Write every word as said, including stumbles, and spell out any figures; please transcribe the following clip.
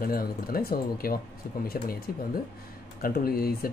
நான் வந்து கொடுத்தேன். ஸோ ஓகேவா? ஸோ இப்போ மெஷர் பண்ணியாச்சு. இப்போ வந்து கண்ட்ரோல் இசட்.